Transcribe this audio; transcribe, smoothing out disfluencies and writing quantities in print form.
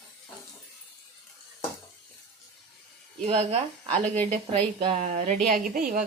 ಇವಾಗ ಆಲೂಗೆಡ್ಡೆ ಫ್ರೈ ರೆಡಿಯಾಗಿದೆ. ಇವಾಗ.